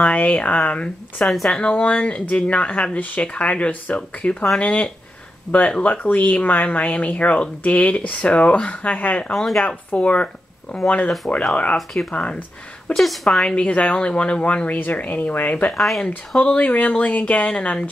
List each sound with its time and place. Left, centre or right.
0.0 s speech: left
1.2 s speech: centre
1.6 s speech: left
9.3 s speech: centre
9.9 s speech: left
12.9 s speech: centre
13.6 s speech: left